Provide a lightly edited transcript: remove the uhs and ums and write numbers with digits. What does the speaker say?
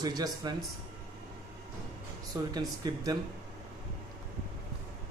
Procedures, friends, so you can skip them.